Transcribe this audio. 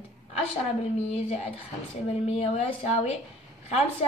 10% زائد 5% ويساوي 5.